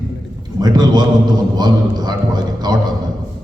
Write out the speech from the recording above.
Mitral valve ಅಂತ ಒಂದು valve ಇರುತ್ತೆ ಹಾರ್ಟ್ ಒಳಗೆ, ಕವಾಟ ಅಂತ.